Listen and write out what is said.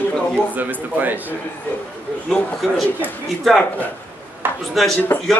За выступающих. Ну, хорошо. Итак, значит, я